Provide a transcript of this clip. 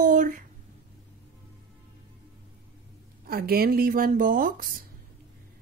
Again leave one box.